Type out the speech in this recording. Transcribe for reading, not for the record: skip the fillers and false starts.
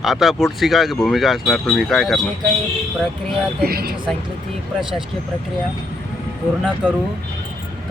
आता पुढची काय भूमिका असणार, तुम्ही काय करणार? जी काही प्रक्रिया त्यांनी जी सांगितली ती प्रशासकीय प्रक्रिया पूर्ण करू.